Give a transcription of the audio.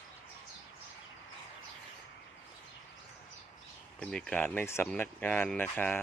บรรยากาศในสำนักงานนะคร